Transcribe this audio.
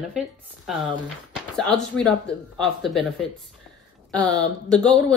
Benefits. So I'll just read off the benefits. The gold one.